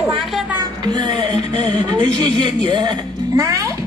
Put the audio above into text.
玩着吧。谢谢你。来。